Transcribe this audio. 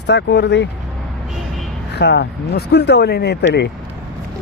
ستا کور دی؟ ښه، نو سکول ته ولې نه تلې؟